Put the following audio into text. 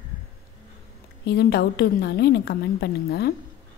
எதுவும் டவுட் இருந்தாலும் எனக்கு கமெண்ட் பண்ணுங்கள்.